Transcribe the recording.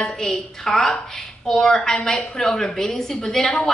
A top, or I might put it over a bathing suit, but then I don't want